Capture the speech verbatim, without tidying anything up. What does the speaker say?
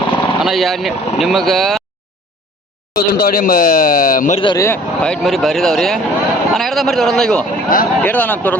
ಅಣ್ಣ, ಯಾ ನಿಮಗೆ ನಿಮ್ಮ ಮರಿದಾವ್ರಿ, ಫೈಟ್ ಮರಿ ಬರಿದಾವ್ರಿ ಅಣ್ಣ. ಎಡ್ದ ಮರಿ ದೊಡ್ಡದ ಇವು? ಎಡ್ದ ನಮ್ಮ.